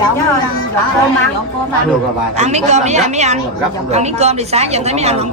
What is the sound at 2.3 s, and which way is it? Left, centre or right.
Speech, right.